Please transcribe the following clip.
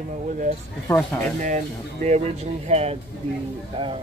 With us. The first time. And then they originally had the.